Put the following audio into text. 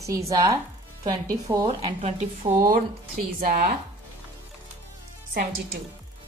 Threes are 24 and 24 threes are 72.